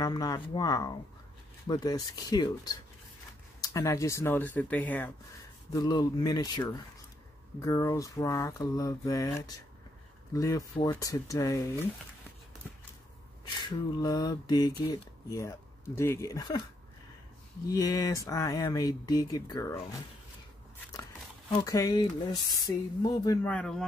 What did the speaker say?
I'm not wow, but that's cute. And I just noticed that they have the little miniature Girls Rock. I love that. Live for Today. True Love, dig it. Yep, dig it. Yes, I am a dig it girl. Okay, let's see. Moving right along.